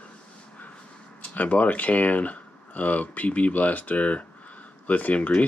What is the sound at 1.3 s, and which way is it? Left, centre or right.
Speech, left.